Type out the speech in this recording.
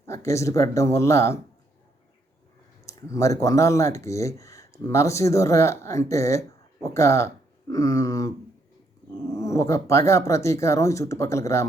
ఆ కేసులు పెట్టడం వల్ల మరి కొన్నాళ్ళ నాటికి నరసీదొర అంటే ఒక పగ ప్రతీకారం ఈ చుట్టుపక్కల గ్రామ.